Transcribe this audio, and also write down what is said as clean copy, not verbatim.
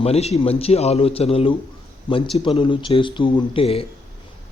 మనిషి మంచి ఆలోచనలు, మంచి పనులు చేస్తూ ఉంటే.